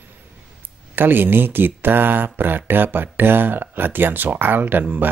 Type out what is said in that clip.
Kali ini kita berada pada latihan soal dan